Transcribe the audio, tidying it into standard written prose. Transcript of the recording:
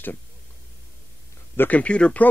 The computer